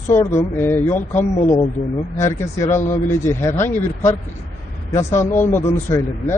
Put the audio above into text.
Sordum, yol kamu malı olduğunu, herkes yararlanabileceği herhangi bir park yasağının olmadığını söylediler.